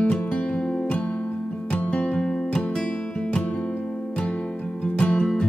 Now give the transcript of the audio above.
(no speech)